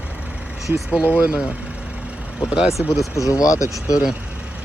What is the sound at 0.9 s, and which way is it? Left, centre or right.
Speech, right.